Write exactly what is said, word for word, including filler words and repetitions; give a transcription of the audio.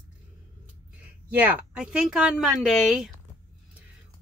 Yeah, I think on Monday